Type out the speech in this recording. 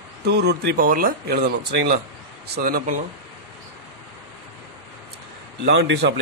2 root 3 பவரில் எழுதணும், சரிங்களா? ஸோ அதை என்ன பண்ணலாம்? Long division apply.